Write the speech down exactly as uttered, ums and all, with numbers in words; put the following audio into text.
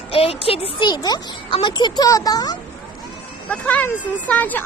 E, kedisiydi. Ama kötü adam, bakar mısınız, sadece